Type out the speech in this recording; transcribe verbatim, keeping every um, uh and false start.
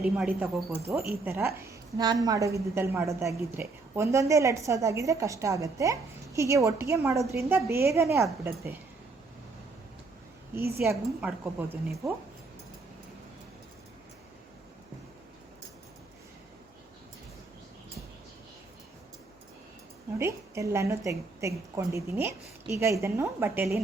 Ready ಮಾಡಿ ತಗೋಬೋದು. ಈ ಥರ ನಾನು ಮಾಡೋ ವಿಧದಲ್ಲಿ ಮಾಡೋದಾಗಿದ್ದರೆ, ಒಂದೊಂದೇ ಲಟ್ಸೋದಾಗಿದ್ದರೆ ಕಷ್ಟ ಆಗುತ್ತೆ. ಹೀಗೆ ಒಟ್ಟಿಗೆ ಮಾಡೋದ್ರಿಂದ ಬೇಗನೆ ಆಗಿಬಿಡುತ್ತೆ, ಈಸಿಯಾಗಿ ಮಾಡ್ಕೋಬೋದು ನೀವು. ನೋಡಿ, ಎಲ್ಲನೂ ತೆಗ್ ತೆಗೆದುಕೊಂಡಿದ್ದೀನಿ. ಈಗ ಇದನ್ನು ಬಟ್ಟೆಯಲ್ಲಿ.